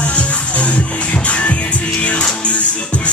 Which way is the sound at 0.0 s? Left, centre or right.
Left.